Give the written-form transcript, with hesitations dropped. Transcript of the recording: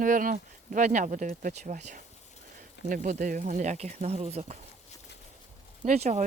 Мабуть, 2 дня буде відпочивати. Не буде його ніяких нагрузок. Нічого.